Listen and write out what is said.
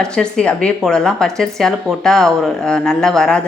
பச்சரிசி அப்படியே போடலாம். பச்சரிசியால் போட்டால் ஒரு நல்லா வராது.